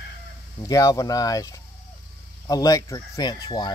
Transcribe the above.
Galvanized electric fence wire.